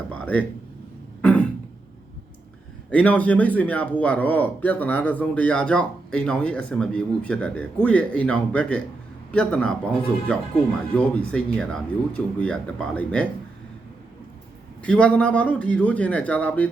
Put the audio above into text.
ပါတယ်။အိမ်ထောင်ရှင်မိတ်ဆွေများဖို့ကတော့ပြဿနာတစ်စုံတရာကြောင့်အိမ်ထောင်ရေးအဆင်မပြေမှုဖြစ်တတ်တယ်။ကိုယ့်ရဲ့အိမ်ထောင်ဘက်ကပြဿနာပေါင်းစုံကြောင့်ကိုယ်မှာရောပြီးစိတ်ညစ်ရတာမျိုးကြုံတွေ့ရတတ်ပါလိမ့်မယ်။ထီဝါသနာပါလို့ထီထိုးခြင်းနဲ့ကြာသာပတေး။